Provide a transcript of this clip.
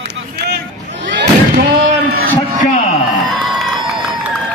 एक और छक्का।